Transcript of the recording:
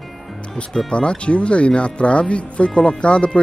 Os preparativos aí, né? A trave foi colocada para o